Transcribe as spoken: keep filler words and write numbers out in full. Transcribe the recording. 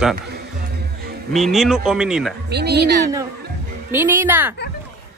Menino ou menina? Menina. Menino. Menina.